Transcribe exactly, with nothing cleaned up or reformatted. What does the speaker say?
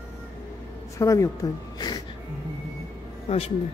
사람이 없다니. 아쉽네.